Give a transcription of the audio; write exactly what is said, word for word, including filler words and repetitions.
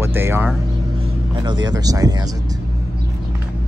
What they are. I know the other side has it.